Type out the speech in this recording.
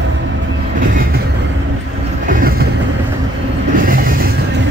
(no speech)